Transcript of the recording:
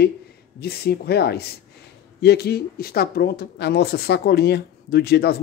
De R$ 5. E aqui está pronta a nossa sacolinha do Dia das